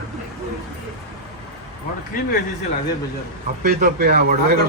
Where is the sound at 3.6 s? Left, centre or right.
Right.